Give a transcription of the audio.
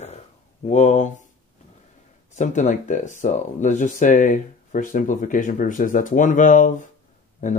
well, something like this. So let's just say, for simplification purposes, that's one valve and